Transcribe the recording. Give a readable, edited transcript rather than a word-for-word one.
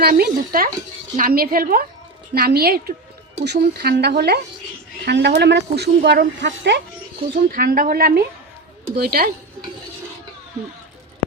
আমি দুধটা নামিয়ে ফেলবো। নামিয়ে একটু কুসুম ঠান্ডা হলে মানে কুসুম গরম থাকতে, কুসুম ঠান্ডা হলে আমি দইটা।